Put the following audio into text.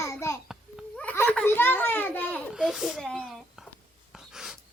돼. 아니, 들어가야 돼. 왜 그래?